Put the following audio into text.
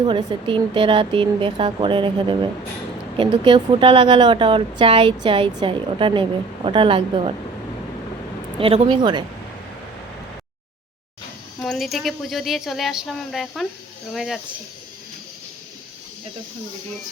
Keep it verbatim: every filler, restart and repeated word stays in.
করেছে, তিন তেরা তিন বেঁকা করে রেখে দেবে, কিন্তু কেউ ফুটা লাগালে ওটা ওর চাই চাই চাই, ওটা নেবে, ওটা লাগবে ওর, এরকমই করে। মন্দির থেকে পুজো দিয়ে চলে আসলাম, আমরা এখন রুমে যাচ্ছি। এতক্ষণ ভিডিও।